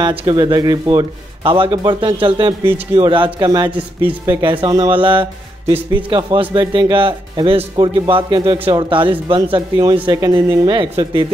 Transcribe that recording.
Match के weather report. अब आगे बढ़ते हैं, चलते हैं पिच की ओर। आज का मैच इस पिच पे कैसा होने वाला है, तो इस पिच का फर्स्ट बैटिंग का एवरेज स्कोर की बात करें तो 148 बन सकती है। वहीं सेकंड इनिंग में 133।